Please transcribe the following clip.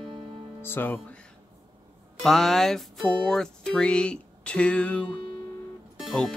So 5, 4, 3, 2, open.